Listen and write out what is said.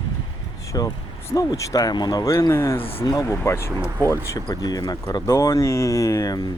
Що знову читаємо новини, знову бачимо Польщі, події на кордоні.